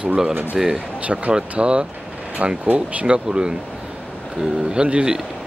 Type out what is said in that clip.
올라가는데 자카르타, 방콕, 싱가포르는 그 현지.